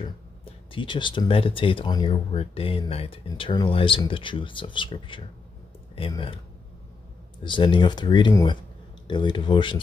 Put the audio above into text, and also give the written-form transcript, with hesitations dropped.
Teach us to meditate on your word day and night, internalizing the truths of Scripture. Amen. This is ending of the reading with Daily Devotions.